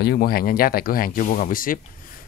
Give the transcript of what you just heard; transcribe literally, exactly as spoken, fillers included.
Như mua hàng nhanh giá tại cửa hàng chưa bao gồm phí ship.